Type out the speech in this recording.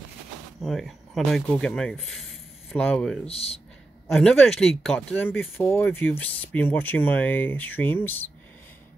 Alright, how do I go get my flowers? I've never actually got them before if you've been watching my streams.